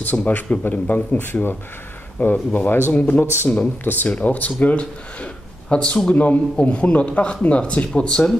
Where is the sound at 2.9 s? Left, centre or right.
Left.